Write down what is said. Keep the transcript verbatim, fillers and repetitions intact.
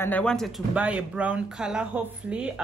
And I wanted to buy a brown color. Hopefully.